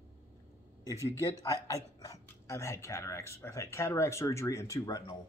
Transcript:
If you get, I've had cataracts. I've had cataract surgery and two retinal.